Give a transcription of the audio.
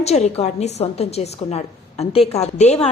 రికార్డ్ని సొంతం చేసుకున్నాడు. అంతేకాదు, దేవ్.